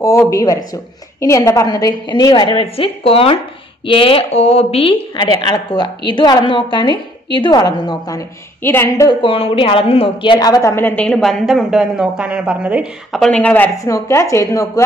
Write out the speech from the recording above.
OB വരച്ചു. ഇനി എന്താ പറഞ്ഞത്? എന്നീ വര വരച്ച് കോൺ AOB അളക്കുക. ഇതും അളന്ന് നോക്കാൻ, ഇതും അളന്ന് നോക്കാൻ. ഈ രണ്ട് കോണും കൂടി അളന്ന് നോക്കിയാൽ അവ തമ്മിൽ എന്തെങ്കിലും ബന്ധമുണ്ടോ എന്ന് നോക്കാനാണ് പറഞ്ഞത്. അപ്പോൾ നിങ്ങൾ വരച്ച് നോക്കുക, ചെയ്ത് നോക്കുക.